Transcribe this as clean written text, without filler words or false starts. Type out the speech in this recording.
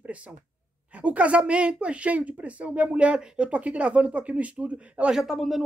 Pressão. O casamento é cheio de pressão. Minha mulher, eu tô aqui gravando, tô aqui no estúdio, ela já tá mandando